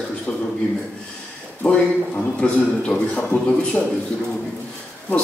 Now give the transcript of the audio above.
Jakoś to zrobimy. No i panu prezydentowi Czaputowiczowi, który mówi, no.